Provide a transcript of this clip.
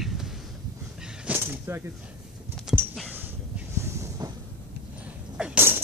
15 seconds.